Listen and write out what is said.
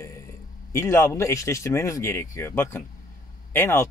İlla bunu eşleştirmeniz gerekiyor. Bakın en alt.